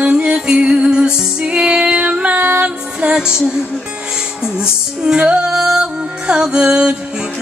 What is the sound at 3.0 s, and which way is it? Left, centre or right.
Music, centre.